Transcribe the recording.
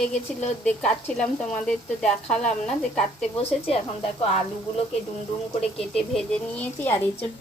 গেছিলো, কাটছিলাম, তোমাদের তো দেখালাম না যে কাটতে বসেছি। এখন দেখো আলুগুলোকে ডুমডুম করে কেটে ভেজে নিয়েছি, আর এঁচোড়টা।